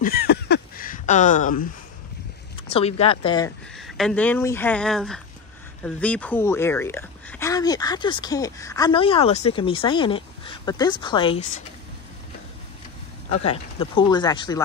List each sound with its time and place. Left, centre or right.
0.0 s a sound: left
2.7 s speech: centre
3.7 s speech: centre
13.3 s speech: centre